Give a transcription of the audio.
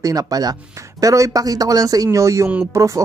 Na pala. Pero ipakita ko lang sa inyo yung proof of